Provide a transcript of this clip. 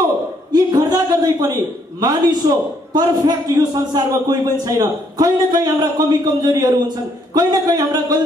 यी गर्दा गर्दै पनि मानिस हो, पर्फेक्ट यो संसारमा कोही पनि छैन। कहीँ न कहीँ हाम्रा कमी कमजोरीहरू हुन्छन्, कहीँ न कहीँ हाम्रा गल्ती।